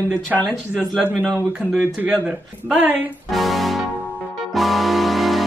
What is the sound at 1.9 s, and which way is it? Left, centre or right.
Speech, centre.